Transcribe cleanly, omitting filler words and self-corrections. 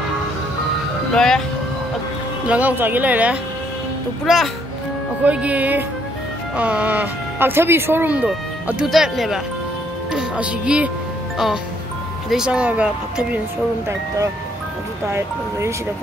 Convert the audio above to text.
ꯂꯣꯏꯔꯦ। ꯂꯉꯥꯡꯆꯥꯒꯤ ꯂꯩꯔꯦ। ꯄꯨꯔꯥ ꯑꯩꯈꯣꯏꯒꯤ ꯄꯥꯛꯊꯕꯤ ꯁꯣꯔꯨꯝꯗꯣ ꯑꯗꯨ ꯇꯥꯏꯞꯅꯦꯕ। ꯑꯁꯤꯒꯤ ꯁꯤꯗꯩ ꯆꯪꯉꯒ ꯄꯥꯛꯊꯕꯤ ꯁꯣꯔꯨꯝ ꯇꯥꯏꯞꯇ ꯑꯗꯨ ꯇꯥꯏꯞ ꯑꯗꯩ ꯁꯤꯗ।